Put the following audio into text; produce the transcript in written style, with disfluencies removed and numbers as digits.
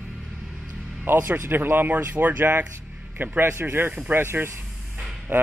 All sorts of different lawnmowers, floor jacks, compressors, air compressors.